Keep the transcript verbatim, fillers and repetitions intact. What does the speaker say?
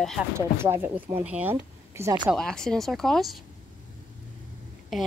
have to drive it with one hand, because that's how accidents are caused.